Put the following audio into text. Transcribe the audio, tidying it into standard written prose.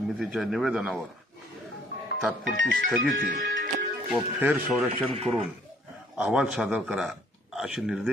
समितीच्या निवेदनावर तात्पुरती स्थगिती व फेर संरक्षण करून अहवाल सादर करा असे निर्देश.